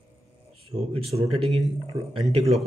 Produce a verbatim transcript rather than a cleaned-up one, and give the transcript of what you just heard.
So it's rotating in anti-clockwise.